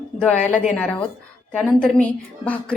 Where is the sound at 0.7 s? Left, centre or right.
Centre.